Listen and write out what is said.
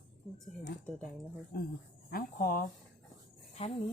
มันจะเห็นเป็นตัวใดนะเฮ้ย เอาขอทางนี้